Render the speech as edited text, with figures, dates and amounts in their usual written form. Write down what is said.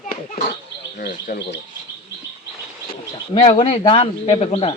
হ্যাঁ, চালু করো। মেহগনি ধান পেঁপে কোনটা?